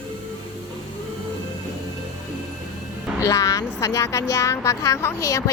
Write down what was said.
ร้านสัญญากันยางปากทางห้องเฮียอำเภอ